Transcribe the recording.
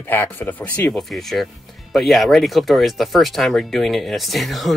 Pack for the foreseeable future. But yeah, Red Ecliptor is the first time we're doing it in a standalone